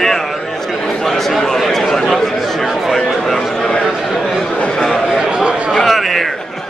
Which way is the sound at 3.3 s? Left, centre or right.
Centre.